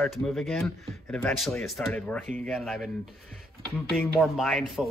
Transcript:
To move again, and eventually it started working again, and I've been being more mindful.